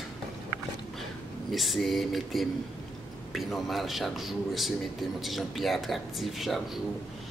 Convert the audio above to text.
M eseye mete m pi nòmal chak jou, eseye mete m yon ti jan pi atraktif chak jou.